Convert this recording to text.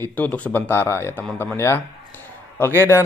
Itu untuk sementara ya teman-teman ya. Oke, dan